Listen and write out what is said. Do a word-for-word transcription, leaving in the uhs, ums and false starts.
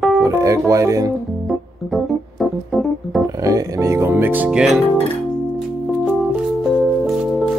Put the egg white in. All right, and then you're gonna mix again.